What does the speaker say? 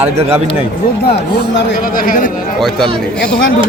আর এটা গাবিন নাই। 45। এতখান।